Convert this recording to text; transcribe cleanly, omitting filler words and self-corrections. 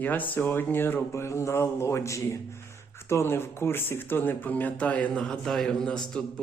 Я сьогодні робив на лоджії. Хто не в курсі, хто не пам'ятає, нагадаю, у нас тут